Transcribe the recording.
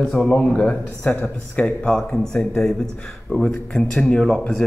Or longer to set up a skatepark in St David's, but with continual opposition.